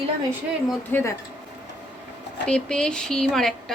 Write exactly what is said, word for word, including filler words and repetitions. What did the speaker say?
দিলাম এসে এর মধ্যে দেখ পেঁপে, শিম আর একটা।